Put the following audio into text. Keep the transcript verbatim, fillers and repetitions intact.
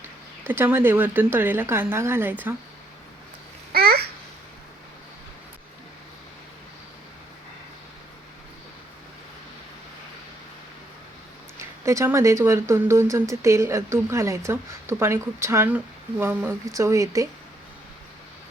त्याच्यामध्ये वरतून तळलेला कांदा घालायचा. त्याच्यामध्येच वरतून दोन चमचे तेल तूप घालायचं. तुपाने खूप छान चव येते.